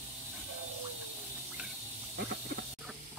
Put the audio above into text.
(no speech)